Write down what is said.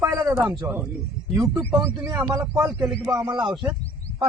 पाहिला दादा आमच्यावर, युट्यूब पाहून तुम्ही आम्हाला कॉल केले की बा आम्हाला औषध.